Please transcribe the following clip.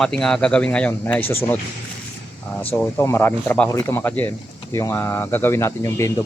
Ating gagawin ngayon na isusunod. So ito, maraming trabaho rito mga ka-GM. Ito yung gagawin natin yung BMW.